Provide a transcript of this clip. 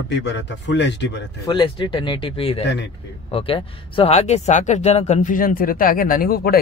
P ಬರುತ್ತೆ, full HD ಬರುತ್ತೆ. Full HD 1080p ಇದೆ. 1080p. Okay, so ಹಾಗೆ ಸಾಕಷ್ಟು ಜನ ಕನ್ಫ್ಯೂಷನ್ಸ್ ಇರುತ್ತೆ, ಹಾಗೆ ನನಗೂ ಕೂಡ.